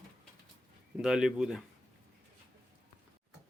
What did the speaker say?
Далі буде.